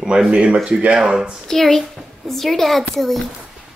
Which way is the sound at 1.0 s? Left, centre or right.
Centre.